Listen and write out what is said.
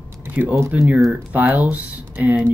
If you open your files and